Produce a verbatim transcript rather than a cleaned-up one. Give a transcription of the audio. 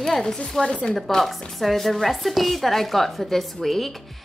Yeah, this is what is in the box. So the recipe that I got for this week